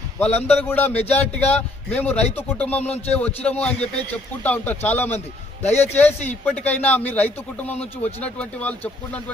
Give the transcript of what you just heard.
వాళ్ళందరూ కూడా మెజార్టీగా మేము రైతు కుటుంబం నుంచే వచ్చినాము అని చెప్పి చెప్పుకుంటా ఉంటారు చాలామంది. దయచేసి ఇప్పటికైనా మీ రైతు కుటుంబం నుంచి వచ్చినటువంటి వాళ్ళు చెప్పుకున్నటువంటి.